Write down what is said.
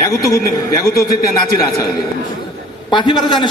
भ्यागुतो कुद्ने भ्यागुतो चाहिँ त्यहाँ नाचिरहेछ अहिले। पाथिभरा जाने।